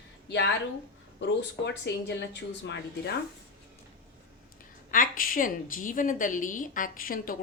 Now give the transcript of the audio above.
ಯಾರು rose quartz ಏಂಜಲ್ನ choose ಮಾಡಿದ್ದೀರಾ? Action, ಜೀವನದಲ್ಲಿ ಆ್ಯಕ್ಷನ್.